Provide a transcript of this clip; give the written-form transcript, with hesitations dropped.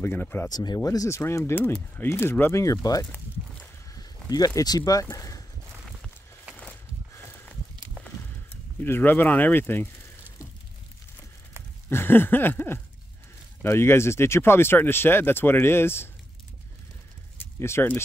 We're going to put out some hay. What is this ram doing? Are you just rubbing your butt? You got itchy butt? You just rub it on everything. No, you guys just itch. You're probably starting to shed. That's what it is. You're starting to